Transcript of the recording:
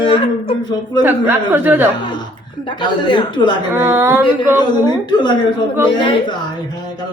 সবগুলো। থাক, রাগ করে চলে যাও। একটু লাগে না, একটু লাগে সব। হ্যাঁ।